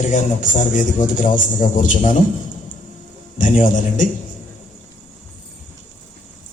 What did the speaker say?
గారిని ఒకసారి వేదిక వద్దకు రావాల్సిందిగా కోరుచున్నాను. ధన్యవాదాలండి.